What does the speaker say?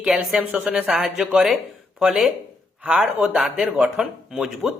Calcium শোষণে সাহায্য করে, ফলে হাড় ও দাঁতের গঠন মজবুত।